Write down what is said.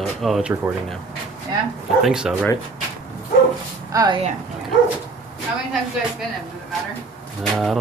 Oh, it's recording now. Yeah? I think so, right? Oh, yeah. Okay. How many times do I spin him? Does it matter? I don't.